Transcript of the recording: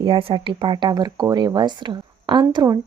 यासाठी पाटावर कोरे वस्त्र अंथरून.